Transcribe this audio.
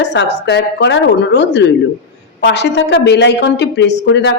Subscribe করার অনুরোধ রইল। পাশে থাকা বেল আইকনটি প্রেস করে রাখা।